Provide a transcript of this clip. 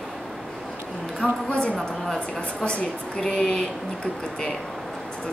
韓国人の友達が少し作りにくくて、ちょっと。